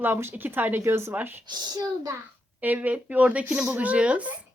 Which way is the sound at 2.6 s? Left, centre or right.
Right.